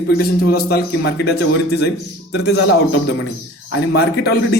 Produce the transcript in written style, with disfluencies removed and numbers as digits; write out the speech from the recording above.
Expectation ठेवत असाल की मार्केट याच्या वरती जाईल, तर ते झालं out of the money. आणि मार्केट ऑलरेडी